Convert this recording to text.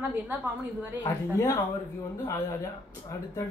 அது என்ன பாம்புன்னு இதுவரை அது ஏன் அவருக்கு வந்து அது அடுத்தடுத்து.